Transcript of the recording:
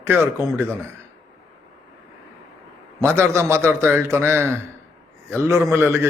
ಹರ್ಕೊಂಡ್ಬಿಟ್ಟಿದ್ದಾನೆ. ಮಾತಾಡ್ತಾ ಮಾತಾಡ್ತಾ ಹೇಳ್ತಾನೆ, ಎಲ್ಲರ ಮೇಲೆ.